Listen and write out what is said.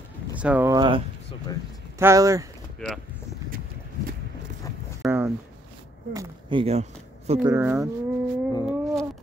So, Tyler. Yeah. Around. Here you go. Flip it around.